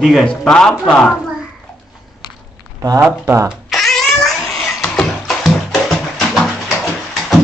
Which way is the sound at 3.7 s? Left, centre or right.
Centre.